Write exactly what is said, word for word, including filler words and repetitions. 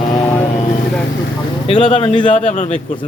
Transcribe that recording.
আমাদের বিচিটা একটু ভালো। এগুলো তো আপনার নিজে হাতে আপনার মেক করছেন।